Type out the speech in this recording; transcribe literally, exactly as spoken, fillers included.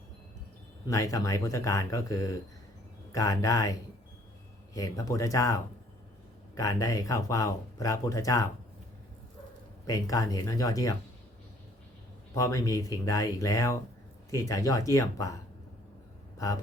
ในสมัยพุทธกาลก็คือ การได้ เห็นพระพุทธเจ้า การได้เข้าเฝ้าพระพุทธเจ้า เป็นการเห็นนั้นยอดเยี่ยม เพราะไม่มีสิ่งใดอีกแล้วที่จะยอดเยี่ยมกว่า พระ